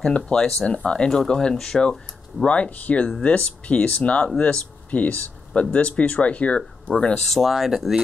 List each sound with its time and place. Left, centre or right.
0.0 s speech: left
2.4 s speech: left
7.2 s speech: centre